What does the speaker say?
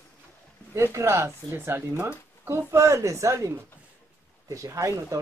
Écrase les aliments, coupe les aliments. De ze hainao atao.